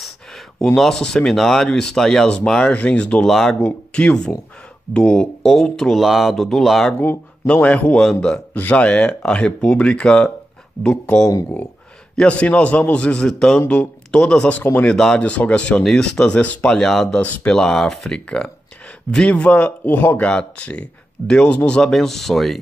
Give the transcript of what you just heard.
O nosso seminário está aí às margens do lago Kivu. Do outro lado do lago não é Ruanda, já é a República do Congo. E assim nós vamos visitando todas as comunidades rogacionistas espalhadas pela África. Viva o Rogate! Deus nos abençoe.